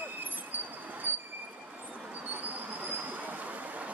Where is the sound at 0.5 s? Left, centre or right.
Right.